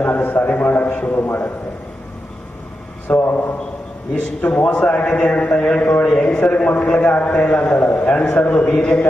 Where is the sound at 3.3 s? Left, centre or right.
Left.